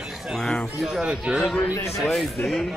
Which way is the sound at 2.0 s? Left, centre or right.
Centre.